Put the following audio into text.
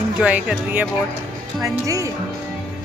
Enjoy कर रही है बहुत। हाँ जी।